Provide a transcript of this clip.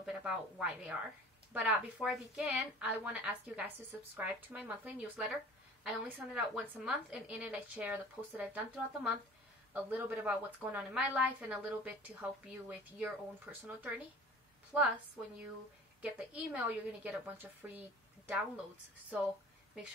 Bit about why they are. But before I begin, I want to ask you guys to subscribe to my monthly newsletter. I only send it out once a month, and in it I share the posts that I've done throughout the month, a little bit about what's going on in my life, and a little bit to help you with your own personal journey. Plus, when you get the email, you're going to get a bunch of free downloads. So make sure